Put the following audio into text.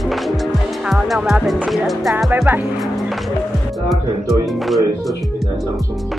好，那我们要登机了，大家拜拜。大家可能都因为社群平台上充斥。